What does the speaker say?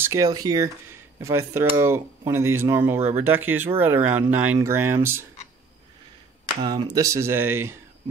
Scale here, if I throw one of these normal rubber duckies, we're at around 9 grams. This is a